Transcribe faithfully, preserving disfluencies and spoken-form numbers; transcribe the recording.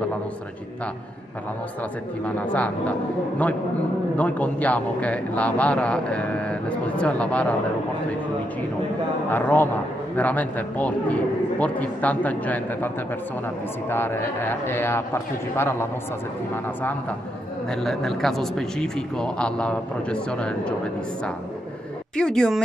Per la nostra città, per la nostra Settimana Santa. Noi, noi contiamo che la vara, eh, l'esposizione della vara all'aeroporto di Fiumicino a Roma veramente porti, porti tanta gente, tante persone a visitare e, e a partecipare alla nostra Settimana Santa, nel, nel caso specifico alla processione del Giovedì Santo. Più di un